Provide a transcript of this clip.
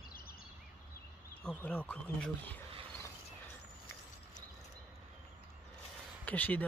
En voilà encore une jolie. Cachée.